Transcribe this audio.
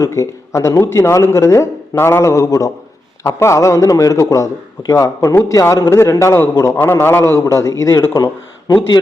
இருக்குது. அந்த 104ங்கிறது 4ஆல் வகுப்படும். அப்போ அதை வந்து நம்ம எடுக்கக்கூடாது. ஓகேவா? இப்போ 106ங்கிறது 2ஆல் வகுப்படும், ஆனால் 4ஆல் வகுப்படாது, இதை எடுக்கணும். 108.